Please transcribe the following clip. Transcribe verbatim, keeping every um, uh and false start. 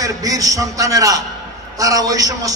বীর সন্তানেরা তারা ওই সমস্ত।